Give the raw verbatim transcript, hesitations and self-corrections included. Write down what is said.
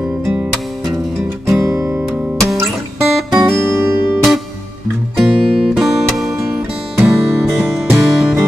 (no speech)